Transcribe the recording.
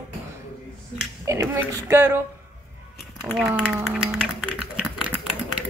Mix करो। वाह।